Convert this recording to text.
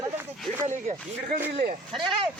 ಹಿಡ್ಕೊಳ್ಳಿ ಹೀಗೆ, ಹಿಂಗ್ ಹಿಡ್ಕೊಳ್ರಿ ಇಲ್ಲಿ.